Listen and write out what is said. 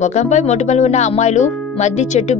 ముఖంపై మొటిమలు ఉన్న అమ్మాయిలు మద్ది చెట్టు.